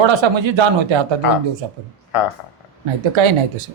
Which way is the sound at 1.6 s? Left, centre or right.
Right.